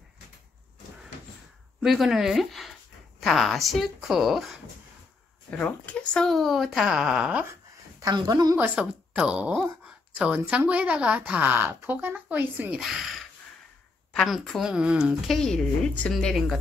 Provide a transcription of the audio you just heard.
물건을 다 싣고 이렇게 해서 다 담궈 놓은 것부터 저온창고에다가 다 보관하고 있습니다. 방풍, 케일, 즙 내린 것.